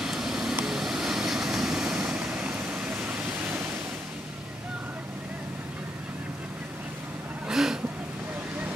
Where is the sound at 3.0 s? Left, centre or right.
Centre.